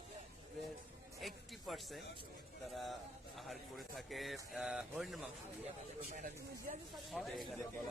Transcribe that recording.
80% তারা আহার করে থাকে হরিণের মাংস দিয়ে, সেটা এখানে বলা।